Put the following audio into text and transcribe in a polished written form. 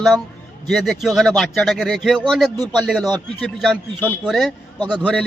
যে দেখছি ওখানে বাচ্চাটাকে রেখে অনেক দূর পালিয়ে গেল, আর পিছে পিছে আমি পিছন করে ওকে ধরে।